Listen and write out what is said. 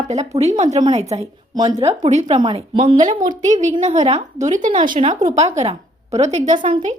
आपल्याला पुढील मंत्र म्हणायचा आहे. मंत्र पुढील प्रमाणे: मंगलमूर्ती विघ्नहरा दुरितनाशना कृपा करा. परत एकदा सांगते.